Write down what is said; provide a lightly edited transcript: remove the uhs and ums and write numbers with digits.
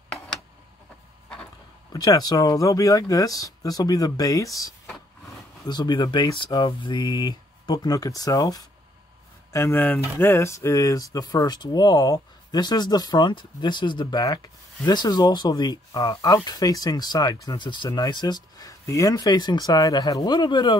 But yeah, so they'll be like this. This will be the base. This will be the base of the BookNook itself. And then this is the first wall. This is the front. This is the back. This is also the out-facing side, since it's the nicest. The in-facing side, I had a little bit of